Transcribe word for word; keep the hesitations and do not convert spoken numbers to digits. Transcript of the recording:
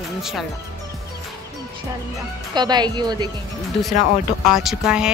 इंशाल्लाह। इंशाल्लाह कब आएगी वो देखेंगे। दूसरा ऑटो आ चुका है।